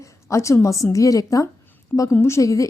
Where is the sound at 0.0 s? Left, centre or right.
Left.